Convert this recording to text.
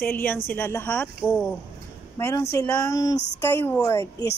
Sale yan sila lahat. Oh, mayroon silang Skyward is.